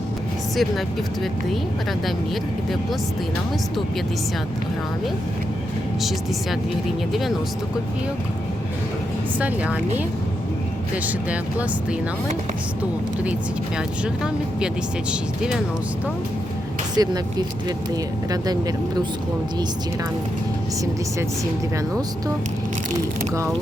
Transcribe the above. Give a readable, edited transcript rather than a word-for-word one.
Сир напівтвердий Радамір іде пластинами 150 грамів, 62 гривні 90 копійок. Салямі теж іде пластинами 135 вже грамів, 56,90. Сир напівтвердий Радамір бруском 200 грамів, 77,90 і.